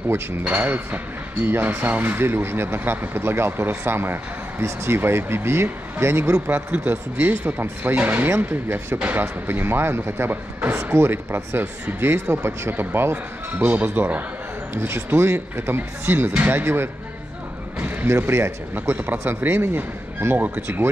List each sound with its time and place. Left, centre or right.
0.5 s speech: right
6.4 s speech: right
17.7 s basketball bounce: right
18.1 s speech: right
20.3 s speech: right